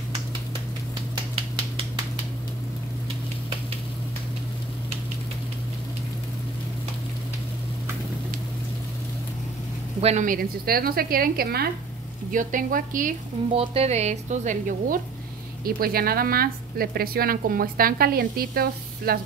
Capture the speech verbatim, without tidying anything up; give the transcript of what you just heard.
Bueno, miren, si ustedes no se quieren quemar, yo tengo aquí un bote de estos del yogur y pues ya nada más le presionan. Como están calientitos las